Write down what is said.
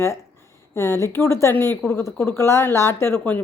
Liquid தண்ணி கொடுக்கலாம், இல்லை ஆட்டெரு கொஞ்சம்.